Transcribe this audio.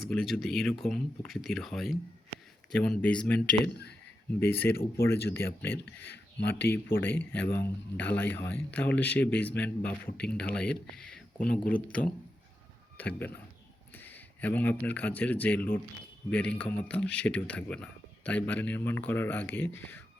কাজগুলি যদি এরকম প্রকৃতির হয়, যেমন বেসমেন্টের বেসের উপরে যদি আপনার মাটি পড়ে এবং ঢালাই হয়, তাহলে সে বেসমেন্ট বা ফুটিং ঢালাইয়ের কোনো গুরুত্ব থাকবে না এবং আপনার কাজের যে লোড বিয়ারিং ক্ষমতা সেটিও থাকবে না। তাই বাড়ি নির্মাণ করার আগে।